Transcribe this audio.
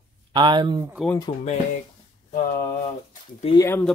I'm going to make a BMW.